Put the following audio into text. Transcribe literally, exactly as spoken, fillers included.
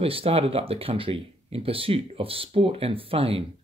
They started up the country in pursuit of sport and fame.